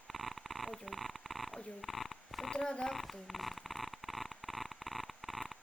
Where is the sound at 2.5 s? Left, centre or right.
Left.